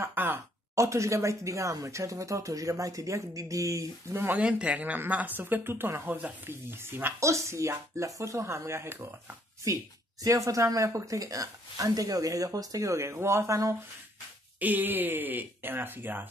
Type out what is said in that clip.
Ha 8 GB di RAM, 128 GB di memoria interna, ma soprattutto una cosa fighissima, ossia la fotocamera che ruota. Sì, sia la fotocamera anteriore che la posteriore ruotano e è una figata.